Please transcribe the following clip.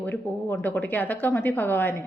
ഒരു പൂവ് കൊണ്ട് കൊടുക്കുക, അതൊക്കെ മതി ഭഗവാന്.